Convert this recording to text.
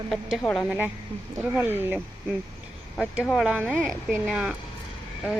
ഒറ്റ ഹോളാന്നല്ലേ? ഒരു ഹോളല്ലോ, ഒറ്റ ഹോളാണ്. പിന്നെ.